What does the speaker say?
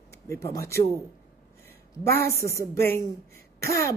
Mepamakyɛw, buses bɛn, car.